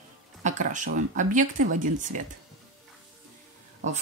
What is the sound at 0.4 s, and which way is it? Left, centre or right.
Speech, centre.